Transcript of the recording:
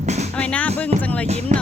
ทำไมหน้าบึ้งจังเลยยิ้มหน่อย